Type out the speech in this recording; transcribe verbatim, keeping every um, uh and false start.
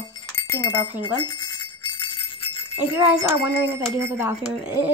Jingle Bell Penguin. If you guys are wondering if I do have a bathroom, it